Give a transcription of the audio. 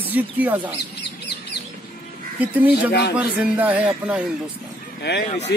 मस्जिद की अजान, कितनी जगह पर जिंदा है अपना हिंदुस्तान।